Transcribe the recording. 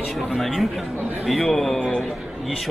Это новинка. Ее еще